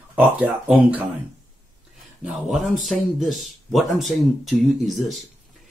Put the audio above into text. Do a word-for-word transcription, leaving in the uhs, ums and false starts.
After our own kind. Now, what I'm saying this, what I'm saying to you is this.